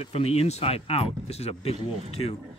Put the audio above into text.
From the inside out, this is a big wolf too.